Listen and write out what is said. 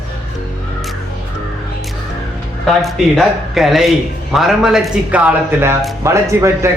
கட்டிடக்கலை. மறுமலர்ச்சி காலத்துல வளர்ச்சி பெற்ற